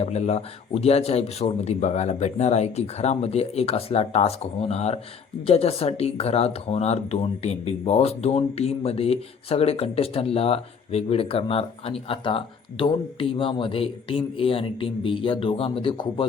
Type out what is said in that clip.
आपल्याला उद्याच्या एपिसोडमध्ये बघायला भेटणार आहे की घरामध्ये एक असला टास्क होणार, ज्याच्यासाठी घरात होणार दोन team. Big boss दोन टीममध्ये सगळे कंटेस्टंटला वेगवेगळे करणार आणि आता दोन टीमामध्ये, टीम ए आणि टीम बी या दोघांमध्ये खूपच.